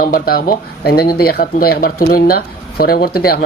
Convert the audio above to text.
Number থাকবো। তাইন যদি একবার তুলইন না, পরবর্তীতে আপনার।